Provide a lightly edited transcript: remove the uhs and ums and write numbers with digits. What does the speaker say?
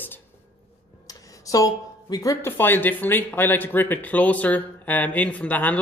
So we grip the file differently. I like to grip it closer in from the handle.